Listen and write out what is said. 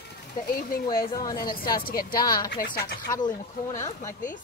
The evening wears on and it starts to get dark, they start to huddle in a corner like this.